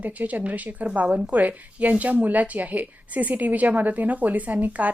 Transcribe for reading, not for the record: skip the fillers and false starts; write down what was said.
अध्यक्ष चंद्रशेखर बावनकुळे यांच्या मुलाची आहे. सीसीटीव्हीच्या मदतीनं पोलिसांनी कार.